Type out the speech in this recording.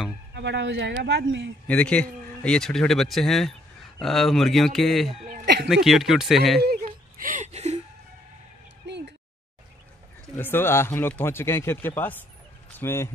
बड़ा हो जाएगा बाद में। ये देखिए, ये छोटे छोटे बच्चे हैं मुर्गियों के, कितने क्यूट क्यूट से हैं। दोस्तों हम लोग पहुंच चुके हैं खेत के पास। इसमें।